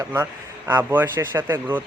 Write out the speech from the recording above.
আপনার বয়সের সাথে গ্রোথ।